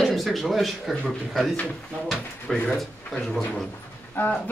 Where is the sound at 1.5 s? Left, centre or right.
Left.